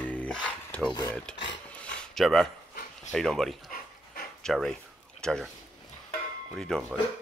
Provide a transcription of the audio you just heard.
Tobit. Jerry, how you doing, buddy? Jerry, Charger. What are you doing, buddy?